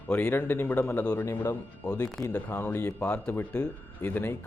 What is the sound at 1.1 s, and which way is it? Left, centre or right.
A man's voice, left.